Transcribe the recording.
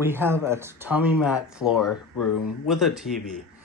We have a tatami mat floor room with a TV.